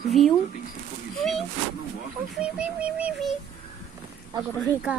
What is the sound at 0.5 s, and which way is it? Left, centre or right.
Speech, left.